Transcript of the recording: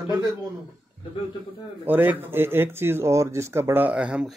और एक चीज़ और जिसका बड़ा अहम।